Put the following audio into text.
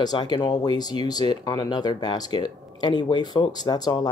Because I can always use it on another basket. Anyway, folks, that's all.